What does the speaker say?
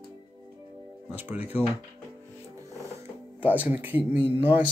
That's pretty cool. That is going to keep me nice.